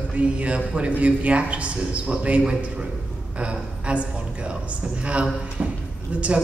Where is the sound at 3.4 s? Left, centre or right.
Right.